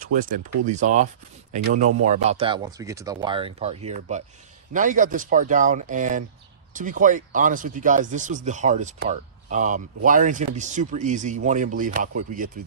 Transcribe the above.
Twist and pull these off, and you'll know more about that once we get to the wiring part here. But now you got this part down, and to be quite honest with you guys, this was the hardest part. Wiring is going to be super easy. You won't even believe how quick we get through.